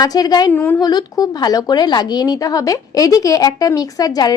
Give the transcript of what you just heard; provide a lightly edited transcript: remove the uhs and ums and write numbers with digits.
মাছের গায়ে নুন হলুদ খুব ভালো করে লাগিয়ে নিতে হবে। এদিকে একটা মিক্সার জারের